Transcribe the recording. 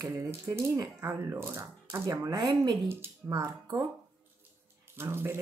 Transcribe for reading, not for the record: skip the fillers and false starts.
Le letterine. Allora, abbiamo la M di Marco, ma non ve le